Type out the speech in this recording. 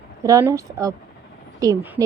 Runners up team.